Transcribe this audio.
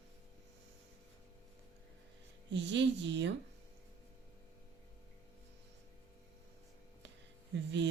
Її.